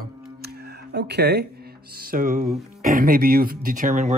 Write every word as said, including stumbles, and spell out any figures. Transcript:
Okay, so maybe you've determined where